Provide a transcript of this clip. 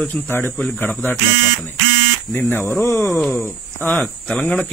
వచ్చిన తాడేపల్లి గడప దాటలేకపోతున్నాయి. నిన్నెవరో తెలంగాణ.